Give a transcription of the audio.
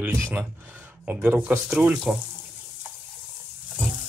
Лично. Вот беру кастрюльку.